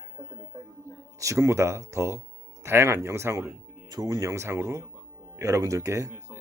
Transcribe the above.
지금보다 더 다양한 영상으로, 좋은 영상으로 여러분들께.